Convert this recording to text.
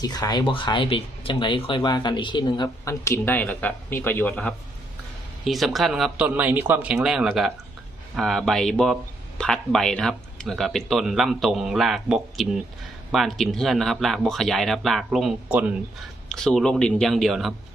สิขายบ่ขายไปจังไดค่อยว่ากันอีกทีหนึงครับ มันกินได้แล้วก็มีประโยชน์นะครับ ที่สำคัญนะครับต้นไม้มีความแข็งแรงแล้วก็ ใบบ่พัดใบนะครับ แล้วก็เป็นต้นลำตรงรากบกกินบ้านกินเฮือนนะครับรากบ่ขยายนะครับรากลงก้นสู่ลงดินอย่างเดียวนะครับ